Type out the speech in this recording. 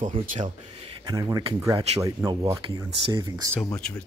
Hotel, and I want to congratulate Milwaukee on saving so much of it.